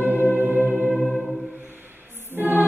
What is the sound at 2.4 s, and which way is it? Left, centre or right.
Music, right.